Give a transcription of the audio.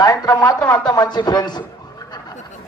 సాయంత్రం మాత్రం అంతా మంచి ఫ్రెండ్స్.